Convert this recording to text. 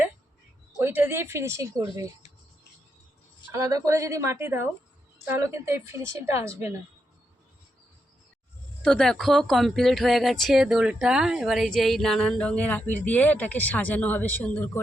ওইটা দিয়ে ফিনিশিং করবে। আলাদা করে যদি মাটি দাও তাহলে কিন্তু এই ফিনিশিংটা আসবে না। তো দেখো কমপ্লিট হয়ে গেছে দোলটা। এবার এই যে এই নানান রঙের আবির দিয়ে এটাকে সাজানো হবে সুন্দর করে।